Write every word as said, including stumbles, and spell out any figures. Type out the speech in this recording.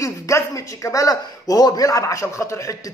في جزمه شيكابالا وهو بيلعب عشان خاطر حتة.